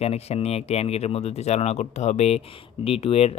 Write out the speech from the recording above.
Connection নিয়ে একটি and গেটের মধ্যে দিয়ে চালনা করতে হবে। D2 এর।